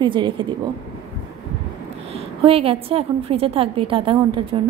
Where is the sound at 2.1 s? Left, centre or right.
Right.